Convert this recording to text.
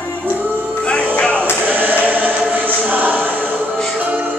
Thank God.